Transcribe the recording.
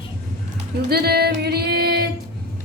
Yıldırım yürü git.